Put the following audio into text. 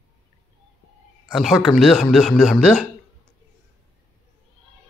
نحك مليح مليح مليح مليح.